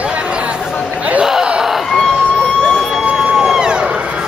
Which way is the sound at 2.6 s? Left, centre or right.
Centre.